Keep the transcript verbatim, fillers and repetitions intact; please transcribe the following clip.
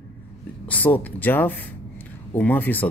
صوت جاف وما في صدى.